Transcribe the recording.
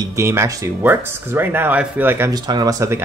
Game actually works, because right now I feel like I'm just talking about something.